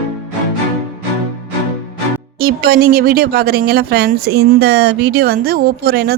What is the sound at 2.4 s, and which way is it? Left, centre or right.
Speech, right.